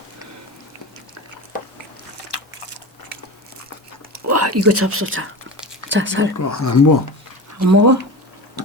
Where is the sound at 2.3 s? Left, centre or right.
Left.